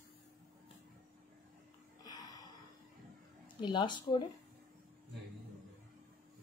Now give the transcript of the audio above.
ये last code है? नहीं।